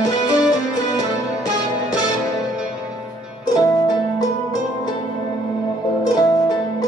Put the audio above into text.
(no speech)